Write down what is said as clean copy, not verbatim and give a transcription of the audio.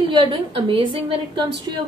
You are doing amazing when it comes to your